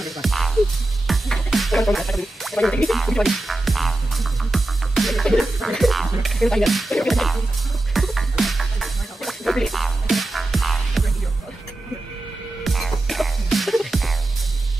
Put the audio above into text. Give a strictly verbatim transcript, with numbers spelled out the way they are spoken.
(no speech)